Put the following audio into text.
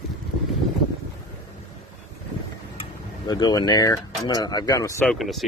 They'll go in there. I've got them soaking to see.